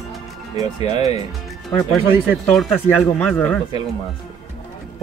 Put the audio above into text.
Diversidad de Bueno, por eso dice tortas y algo más, ¿verdad? Tortas y algo más.